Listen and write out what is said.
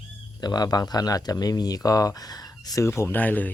แต่ว่าบางท่านอาจจะไม่มีก็ ซื้อผมได้เลย